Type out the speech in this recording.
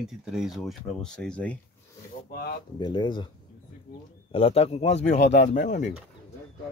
23 hoje pra vocês aí. Beleza? Ela tá com quantos mil rodados mesmo, amigo?